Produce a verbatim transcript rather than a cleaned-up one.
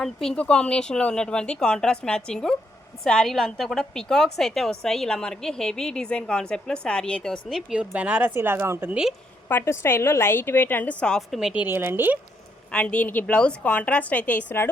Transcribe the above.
And pink కాంబినేషన్లో ఉన్నటువంటి contrast matching శారీలో అంతా కూడా పికాక్స్ అయితే వస్తాయి. ఇలా మనకి హెవీ డిజైన్ కాన్సెప్ట్లో శారీ అయితే వస్తుంది. ప్యూర్ బెనారసీ లాగా ఉంటుంది. పట్టు స్టైల్లో light weight and soft material అండి. అండ్ దీనికి బ్లౌజ్ కాంట్రాస్ట్ అయితే ఇస్తున్నాడు.